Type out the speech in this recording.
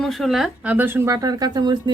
মশলা, আদা রসুন বাটার কাঁচামরিচ।